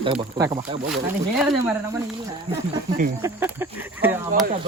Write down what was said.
ತಗೋ. ನಾನು ಹೇಳಿದೆ ಮಾರ್ರೆ, ನಮ್ಮನೆ ಇಲ್ಲ.